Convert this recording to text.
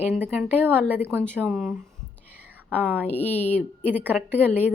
ఎందుకంటే వాళ్ళది కొంచెం ఇది కరెక్ట్గా లేదు.